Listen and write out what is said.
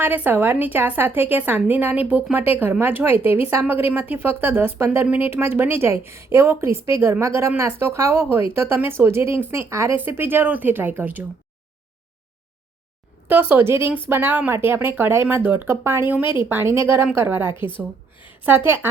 તમારે સવારની ચા સાથે કે સાંજની નાની ભૂખ માટે ઘરમાં જ હોય તેવી સામગ્રીમાંથી ફક્ત 10-15 મિનિટમાં જ બની જાય એવો ક્રિસ્પી ગરમા ગરમ નાસ્તો ખાવો હોય તો તમે સોજી રિંગ્સની આ રેસીપી જરૂરથી ટ્રાય કરજો. તો સોજી રિંગ્સ બનાવવા માટે આપણે કડાઈમાં 1.5 કપ પાણી ઉમેરી પાણીને ગરમ કરવા રાખીશું. સાથે.